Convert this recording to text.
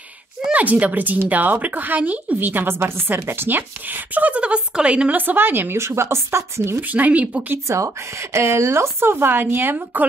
No dzień dobry, dzień dobry kochani, witam Was bardzo serdecznie. Przychodzę do Was z kolejnym losowaniem, już chyba ostatnim, przynajmniej póki co, losowaniem.